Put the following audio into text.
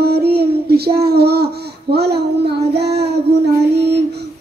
غشاوة ولهم عذاب أليم.